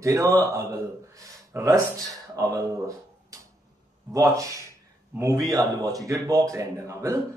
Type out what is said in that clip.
Dinner, I will rest, I will watch movie, I will watch Idiot Box, and then I will